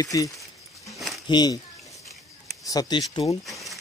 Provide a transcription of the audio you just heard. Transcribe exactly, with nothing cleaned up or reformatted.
He Satish twin.